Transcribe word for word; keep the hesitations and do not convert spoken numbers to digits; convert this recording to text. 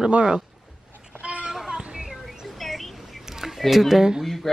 Tomorrow. Two thirty.